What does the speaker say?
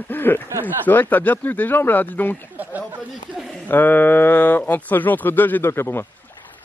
C'est vrai que t'as bien tenu tes jambes là, dis donc. Elle est en panique. Ça joue entre Dodge et Doc là pour moi.